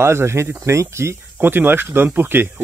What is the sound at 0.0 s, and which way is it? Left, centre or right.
Speech, right.